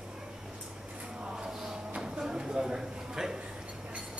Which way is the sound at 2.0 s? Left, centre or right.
Centre.